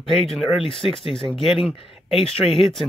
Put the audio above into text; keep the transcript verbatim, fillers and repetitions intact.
Page in the early sixties and getting eight straight hits in.